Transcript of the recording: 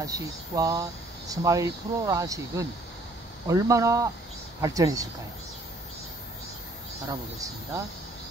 라식과 스마일 프로라식은 얼마나 발전했을까요? 알아보겠습니다.